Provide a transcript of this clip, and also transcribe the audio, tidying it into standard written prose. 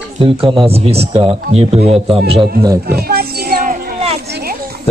Tylko nazwiska nie było tam żadnego.